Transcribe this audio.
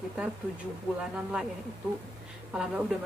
Sekitar 7 bulanan lah ya, itu alhamdulillah udah.